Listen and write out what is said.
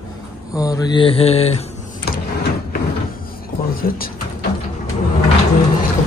और ये है क्लोजेट।